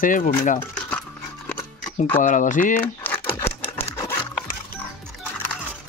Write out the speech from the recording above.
Pues mira, un cuadrado así.